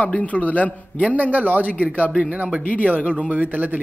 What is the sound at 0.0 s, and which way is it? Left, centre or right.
Speech, left.